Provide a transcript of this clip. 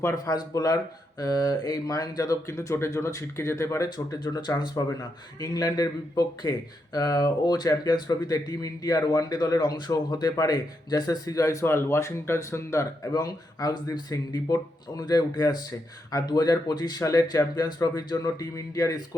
Super fast bowler এই মায়াঙ্ক যাদব কিন্তু চোটের জন্য ছিটকে যেতে পারে, চোটের জন্য চান্স পাবে না। ইংল্যান্ডের বিপক্ষে ও চ্যাম্পিয়ন্স ট্রফিতে টিম ইন্ডিয়ার ওয়ানডে দলের অংশ হতে পারে যশস্বী জয়সওয়াল, ওয়াশিংটন সুন্দর এবং আকাশদীপ সিং, রিপোর্ট অনুযায়ী উঠে আসছে। আর 2025 সালের চ্যাম্পিয়ন্স ট্রফির জন্য টিম ইন্ডিয়ার।